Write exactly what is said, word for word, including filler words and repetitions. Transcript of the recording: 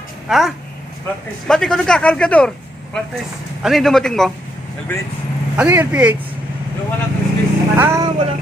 Ha? Practice. Ba't ikaw nagkakargador? Practice. Ano yung dumating mo? L P H. Ano yung L P H? Yung walang Christmas. Ah, walang.